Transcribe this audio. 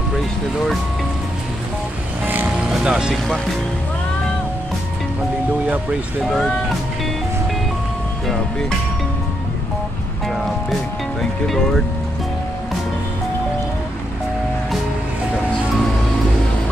Praise the Lord. Madasig pa. Hallelujah, praise the Lord. Grabe. Grabe. Thank you, Lord.